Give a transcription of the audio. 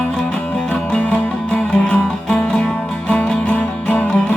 (no speech)